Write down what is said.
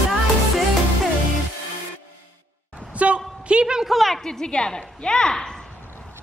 So keep them collected together. Yes.